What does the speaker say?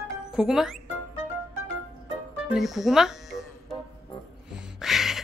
고구마? 블렌이 고구마?